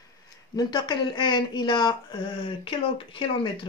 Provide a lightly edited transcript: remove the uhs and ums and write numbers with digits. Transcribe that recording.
ننتقل الآن إلى كيلومتر.